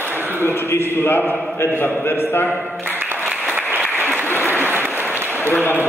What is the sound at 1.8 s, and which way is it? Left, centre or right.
Speech, left.